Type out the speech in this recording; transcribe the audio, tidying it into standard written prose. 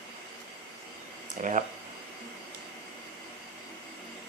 เห็นไหมครับ